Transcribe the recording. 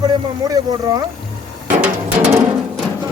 நம்ம மூடியை போடுறோம்.